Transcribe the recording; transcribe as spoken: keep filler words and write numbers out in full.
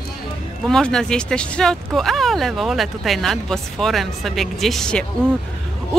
Bo można zjeść też w środku, ale wolę tutaj nad Bosforem sobie gdzieś się u,